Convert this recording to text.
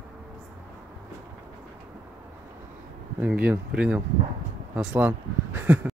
Энгин принял. Аслан.